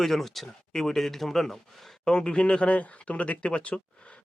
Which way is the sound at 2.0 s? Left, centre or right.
Centre.